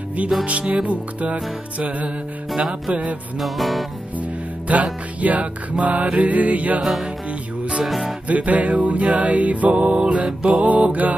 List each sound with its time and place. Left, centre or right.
0.5 s music: right
3.3 s music: centre
4.2 s music: right
8.3 s music: right